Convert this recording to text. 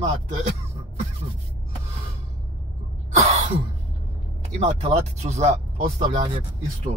Imate laticu za ostavljanje isto.